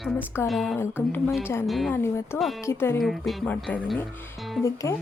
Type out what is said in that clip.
ನಮಸ್ಕಾರ, welcome to my channel. ನಾನಿವತ್ತು ಅಕ್ಕಿ ತರಿ ಉಪ್ಪಿಟ್ಟು ಮಾಡ್ತಾಯಿದ್ದೀನಿ. ಇದಕ್ಕೆ.